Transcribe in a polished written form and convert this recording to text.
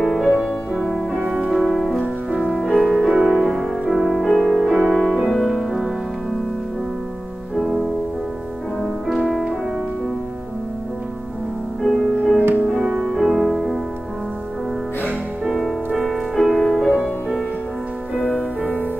(no speech)